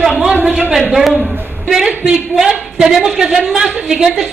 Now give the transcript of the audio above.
Amor, mucho perdón. A nivel espiritual tenemos que ser más exigentes.